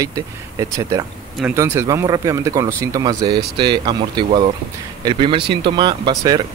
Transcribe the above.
Etcétera. Entonces vamos rápidamente con los síntomas de este amortiguador. El primer síntoma va a ser